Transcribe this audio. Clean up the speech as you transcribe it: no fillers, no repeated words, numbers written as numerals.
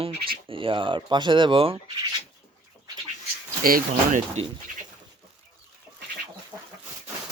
পাশে দেব এই ঘন নেটটি।